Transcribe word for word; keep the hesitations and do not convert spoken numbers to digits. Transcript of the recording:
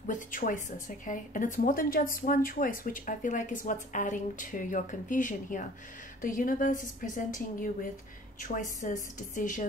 with choices, okay? And it's more than just one choice, which I feel like is what's adding to your confusion here. The universe is presenting you with choices, decisions.